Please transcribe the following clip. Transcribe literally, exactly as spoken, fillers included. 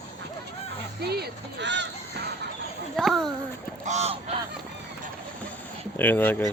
Evet arkadaşlar.